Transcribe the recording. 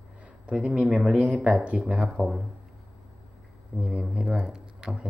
ตัวที่มี memory ให้8 กิกนะครับผม มีเมมให้ด้วยพร้อมใช้